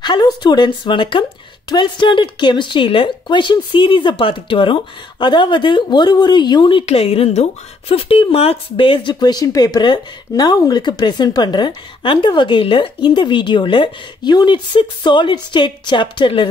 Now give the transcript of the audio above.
Hello students, வணக்கம். 12th standard கெமிஸ்ட்ரியில் question சீரீஸை பார்த்துக்கிட்டு வரோம். அதாவது ஒரு ஒரு யூனிட்ல இருந்தும் 50 marks based question பேப்பரை நான் உங்களுக்கு ப்ரெசென்ட் பண்ணுறேன். அந்த வகையில் இந்த வீடியோவில் unit 6 solid state சாப்டர்ல.